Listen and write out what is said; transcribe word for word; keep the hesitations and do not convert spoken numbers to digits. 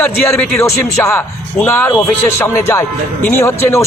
GRBT রসিম Saha উনার অফিসের সামনে যায়। ইনি হচ্ছেন।